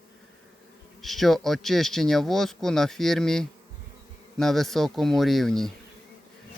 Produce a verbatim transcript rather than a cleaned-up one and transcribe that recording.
Що очищення воску на фірмі на високому рівні.